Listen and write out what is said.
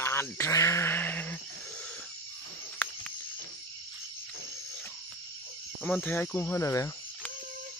Aman thei ai kung hon a ve.